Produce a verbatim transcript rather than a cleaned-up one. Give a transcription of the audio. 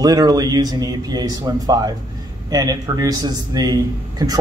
Literally using the E P A S W M five, and it produces the control.